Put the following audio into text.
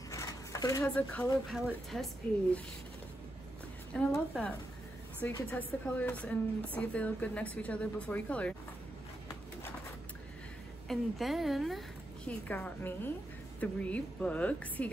But it has a color palette test page, and I love that. So you can test the colors and see if they look good next to each other before you color. And then he got me 3 books. He